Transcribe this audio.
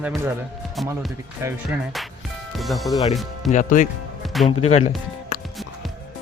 15 minute झालं, आम्हाला होते ते काय विषय नाही. तर दाखवतो गाडी, म्हणजे आता एक दोन पुते काढले.